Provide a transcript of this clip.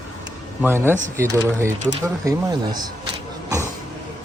Майонез який дорогий, тут дорогий майонез.